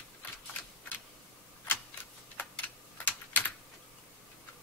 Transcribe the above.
(no speech)